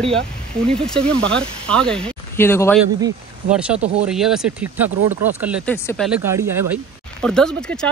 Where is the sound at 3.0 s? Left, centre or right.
Centre.